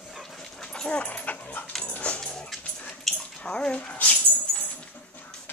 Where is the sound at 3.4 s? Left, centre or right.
Left.